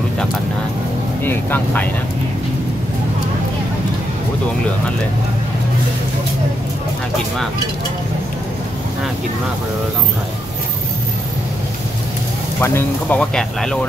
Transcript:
รู้จักกันนะ นี่กั้งไข่นะ โอ้ตัวเหลืองนั่นเลย น่ากินมาก น่ากินมากเลยกั้งไข่ วันหนึ่งเขาบอกว่าแกะหลายโล